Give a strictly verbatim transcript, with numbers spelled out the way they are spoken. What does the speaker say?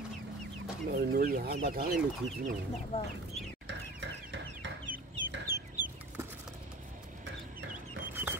Nuôi hai ba tháng lên được thịt rồi. Dạ vâng.